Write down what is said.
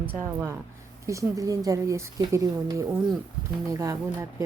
자와 귀신 들린 자를 예수께 데려오니 온 동네가 문 앞에.